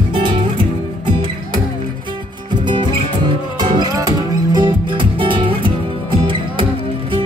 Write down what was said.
(no speech)